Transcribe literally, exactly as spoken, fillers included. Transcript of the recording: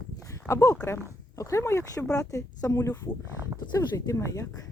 Або окремо. Окремо, якщо брати саму люфу, то це вже йтиме як.